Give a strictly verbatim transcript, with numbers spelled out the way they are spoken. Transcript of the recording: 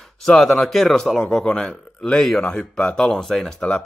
Saatana, kerrostalon kokoinen leijona hyppää talon seinästä läpi.